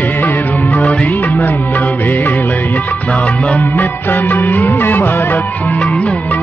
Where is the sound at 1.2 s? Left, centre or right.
Left.